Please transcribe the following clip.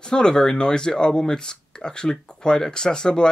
It's not a very noisy album, it's actually quite accessible.